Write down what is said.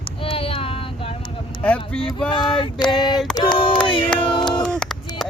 Happy birthday to you.